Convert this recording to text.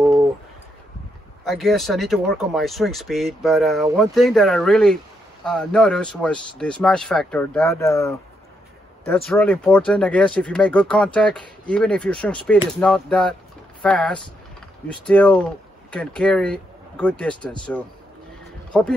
I guess I need to work on my swing speed, but one thing that I really noticed was the smash factor. That's really important. I guess if you make good contact, even if your swing speed is not that fast, you still can carry good distance. So hope you